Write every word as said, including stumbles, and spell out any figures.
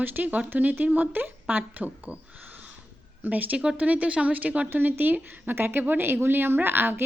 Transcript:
সামষ্টিক অর্থনীতির মধ্যে পার্থক্য। ব্যষ্টিক অর্থনীতি ও সামষ্টিক অর্থনীতি কাকে বলে, এগুলি আমরা আগে।